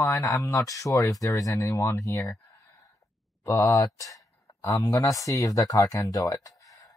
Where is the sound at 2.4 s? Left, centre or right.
Left.